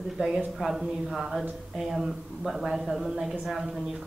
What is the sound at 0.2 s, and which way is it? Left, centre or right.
Speech, right.